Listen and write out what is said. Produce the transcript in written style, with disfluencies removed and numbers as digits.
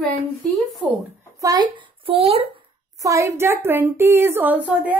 24. Fine. 4 5 ja 20 is also there.